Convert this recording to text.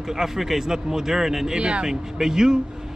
Africa is not modern and everything. But you.